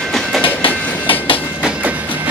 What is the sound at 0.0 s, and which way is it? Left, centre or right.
Train, centre.